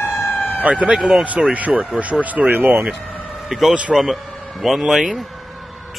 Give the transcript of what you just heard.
All right, to make a long story short, or a short story long, it goes from one lane.